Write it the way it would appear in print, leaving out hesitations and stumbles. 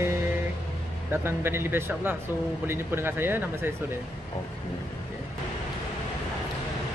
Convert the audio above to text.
Datang Benelli Best Shop lah. So boleh jumpa dengan saya, nama saya Surya. Okey. Okay.